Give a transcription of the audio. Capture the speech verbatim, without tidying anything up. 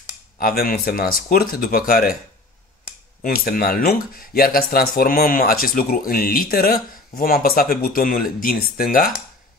Avem un semnal scurt, după care un semnal lung, iar ca să transformăm acest lucru în literă, vom apăsa pe butonul din stânga.